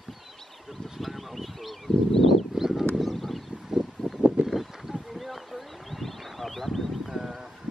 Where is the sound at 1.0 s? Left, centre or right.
Centre.